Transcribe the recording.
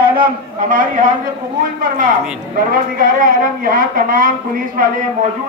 आलम हमारी हाज़िरी कबूल फरमा। परवरदिगार आलम यहाँ तमाम पुलिस वाले मौजूद।